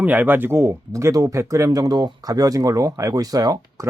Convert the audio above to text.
얇아지고 무게도 100g 정도 가벼워진 걸로 알고 있어요.